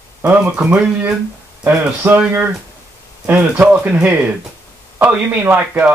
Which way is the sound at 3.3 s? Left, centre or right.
Centre.